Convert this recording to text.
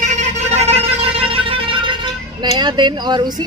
नया दिन और उसी।